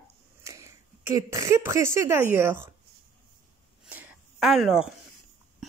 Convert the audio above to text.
Qui est très pressé d'ailleurs. Alors,